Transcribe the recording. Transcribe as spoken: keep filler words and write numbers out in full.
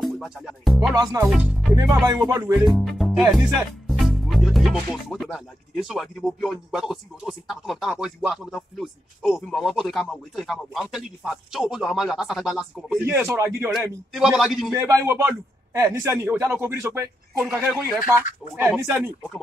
Bọ́ọ̀lù Arsenal wo? Èmi máa bá yín wo bọ́ọ̀lù wéré. Ẹ níṣẹ́. Èyí mọ̀ bọ̀ sọ wọ́n jẹ́ báyà lágídí èso wà gidi mo bí ọ nígbà tó sí tó sí táwọn tó táwọn boys wá tó mọ̀ fílò sí ó fi mọ àwọn bọ́ọ̀lù ká máa wò ètò ká máa wò. I'm telling you the fact. Ṣé o bọ́ọ̀lù àwọn máa àtàsàtàgbà lásìkò mọ̀? Èyí ẹ sọ̀rọ̀ agídí, ọ̀rẹ́ mi. Tí wọ́n bọ́ọ̀lù agídí ni. Mi bá yín wo bọ́ọ̀lù. Ẹ níṣẹ́ ni. Òjá lọ kó bírí sọ pé kó olùkọ́ akẹ́kọ̀ọ́ rẹ̀ pa. Ẹ níṣẹ́ ni.